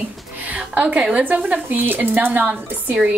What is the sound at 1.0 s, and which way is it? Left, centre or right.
Speech, centre.